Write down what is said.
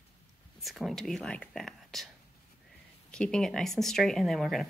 It's going to be like that. Keeping it nice and straight, and then we're going to